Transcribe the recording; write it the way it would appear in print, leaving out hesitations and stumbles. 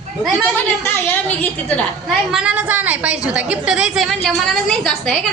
नाही, माझी मी घेते तुला. नाही, मनानं जाणार पाहिजे होता. गिफ्ट द्यायचंय म्हणल्या मनानंच नाही जास्त आहे का?